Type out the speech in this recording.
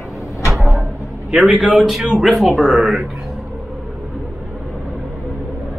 Here we go to Riffelberg.